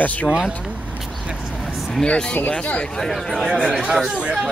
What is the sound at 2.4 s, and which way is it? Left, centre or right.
Speech, left.